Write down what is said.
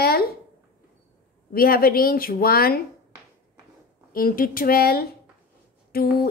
We have arranged 1 into 12, 2